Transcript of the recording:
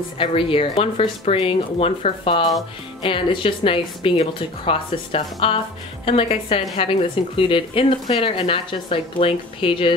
Every year. One for spring, one for fall, and it's just nice being able to cross this stuff off. And like I said, having this included in the planner and not just like blank pages.